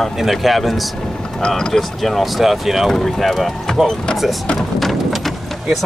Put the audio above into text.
In their cabins, just general stuff, you know, where we have a, whoa, what's this? I guess.